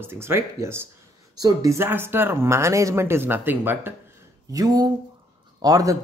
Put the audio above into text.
Things, right? Yes. So disaster management is nothing but you or the